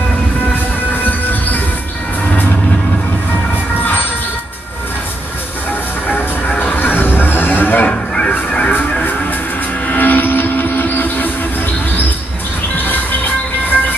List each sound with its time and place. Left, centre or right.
0.9 s train: left
2.2 s vehicle: left
6.0 s music: left
8.5 s music: left
9.8 s vehicle: left
12.7 s train: left